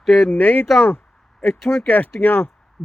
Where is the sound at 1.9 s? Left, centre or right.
Left.